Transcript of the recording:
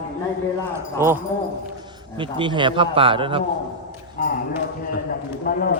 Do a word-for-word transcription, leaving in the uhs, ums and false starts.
ในเวลา โอ้ มีมีแห่ผ้าป่าด้วยครับ อ่ารถแห่กับมาเลย